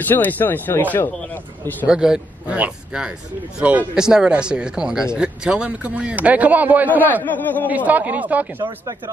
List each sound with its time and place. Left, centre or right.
0.0 s speech: left
1.9 s speech: centre
7.3 s speech: left
7.6 s speech: right